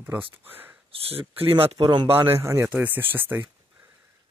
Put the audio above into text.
Po prostu. Klimat porąbany, a nie, to jest jeszcze z tej.